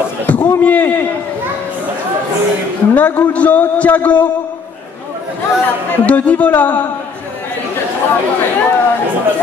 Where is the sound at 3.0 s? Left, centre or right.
Centre.